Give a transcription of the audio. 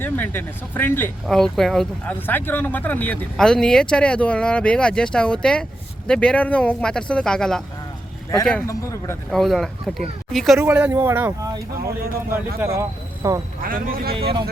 Maintenance, friendly. ಹೌದು ಹೌದು. ಅದು ಸಾಕಿರೋನು ಮಾತ್ರ ನಿಯತ್ತಿದೆ. ಅದು ನೇಚರೇ ಅದು ಅಣ್ಣ, ಬೇಗ ಅಡ್ಜಸ್ಟ್ ಆಗುತ್ತೆ. ಅದೇ ಬೇರೆಯವ್ರನ್ನ ಹೋಗಿ ಮಾತಾಡ್ಸೋದಕ್ಕಾಗಲ್ಲ. ಓಕೆ. ನಂಬುದ್ರು ಬಿಡೋದಿಲ್ಲ. ಹೌದು ಅಣ್ಣ, ಕಟ್ಟಿ. ಈ ಕರುಗಳೆಲ್ಲ ನೀವು ಅಣ್ಣ? ಇದು ನೋಡಿ, ಇದೊಂದು ಹಳ್ಳಿಕಾರು. ತಂದಿದ್ದೀವಿ ಏನೋ.